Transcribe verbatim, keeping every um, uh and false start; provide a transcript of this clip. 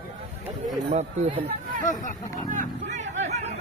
Mati.